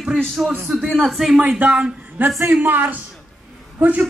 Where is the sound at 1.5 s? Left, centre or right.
Right.